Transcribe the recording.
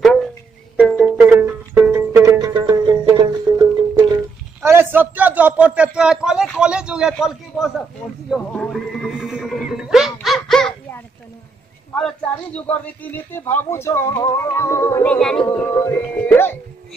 ଆରେ ସତ୍ୟ ଦ୍ୱାପର ତ୍ରେତୟା କଲି, କଲି ଯୁଗେ କଳ୍କୀ ବସ ପଡ଼ିଛି ହରି। ଆରେ ଚାରି ଯୁଗ ରୀତିନୀତି ଭାବୁଛ।